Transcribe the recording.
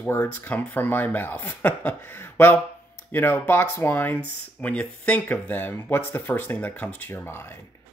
Words come from my mouth. Well, you know, box wines, when you think of them, what's the first thing that comes to your mind?